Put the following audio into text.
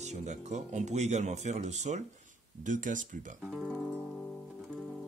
D'accord. On pourrait également faire le sol deux cases plus bas.